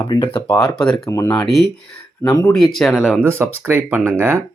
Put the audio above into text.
அப்படின்றத பார்ப்பதற்கு முன்னாடி நம்மளுடைய சேனலை வந்து சப்ஸ்கிரைப் பண்ணுங்கள்.